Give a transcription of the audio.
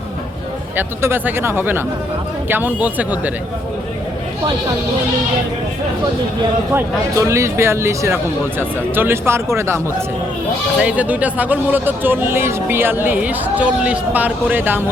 এত তো বেচা কেনা হবে না। কেমন বলছে খদ্দেরে? 40-42 এরকম বলছে। আচ্ছা, 40 পার করে দাম হচ্ছে। আচ্ছা, এই যে দুইটা ছাগল মূলত 40-42, 40 পার করে দাম।